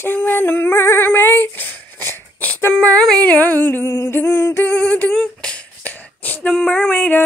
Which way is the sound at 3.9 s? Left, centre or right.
Left.